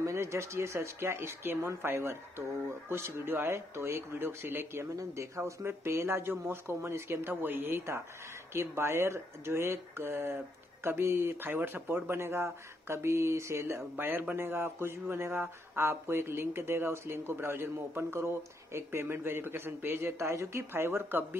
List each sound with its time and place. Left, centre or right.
0.0 s speech: right
13.9 s speech: right